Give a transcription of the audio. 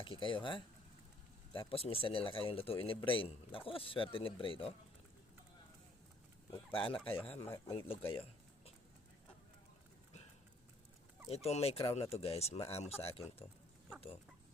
Laki kayo, ha? Tapos minsan nila kayong lutuin ni Brain. Nako, swerte ni Brain, oh. Magpaanak kayo, ha? Mangitlog kayo. Itong may crown na to, guys, maamo sa akin to. Ito.